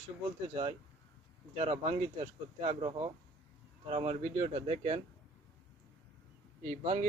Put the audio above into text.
বলতে চাই, যারা বাঙ্গি চাষ করতে আগ্রহ তারা আমার ভিডিওটা দেখেন। এই বাঙ্গি।